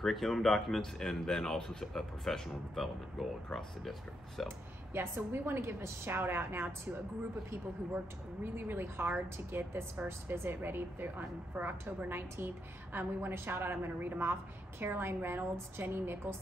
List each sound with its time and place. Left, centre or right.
0.0 s speech: centre
4.4 s speech: centre
4.9 s a woman's voice: right
8.5 s a woman's voice: right
12.1 s a woman's voice: right